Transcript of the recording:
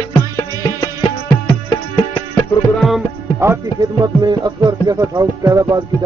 Programme आपकी खिदमत में असगर कैसेट हाउस कैदाबाद की।